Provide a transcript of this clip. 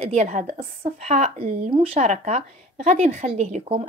ديال هاد الصفحة المشاركة غادي نخليه لكم.